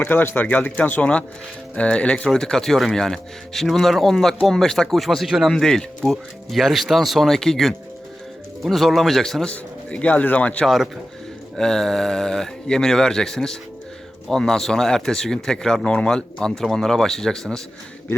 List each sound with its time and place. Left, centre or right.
0.0 s speech: left
2.3 s speech: centre
9.5 s speech: centre
11.5 s speech: centre